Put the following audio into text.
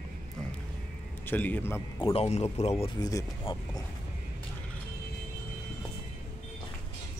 चलिए मैं गोडाउन का पूरा ओवरव्यू देता हूँ आपको।